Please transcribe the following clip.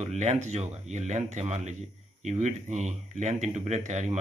Length जो होगा, ये लेंथ है मान लीजिए, ये width length into breadth है, और।